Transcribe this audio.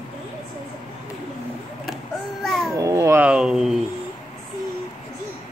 Wow.